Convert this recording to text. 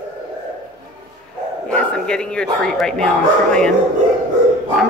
Yes, I'm getting you a treat right now. I'm trying. I'm